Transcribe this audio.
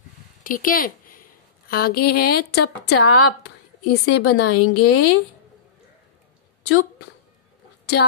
ठीक है, आगे है चपचाप, इसे बनाएंगे चुप।